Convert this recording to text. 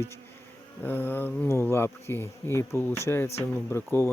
Ну, лапки. І виходить, ну, бракований.